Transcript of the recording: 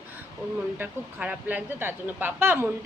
ওর মনটা খুব খারাপ লাগছে, তার জন্য। পাপা মনটা।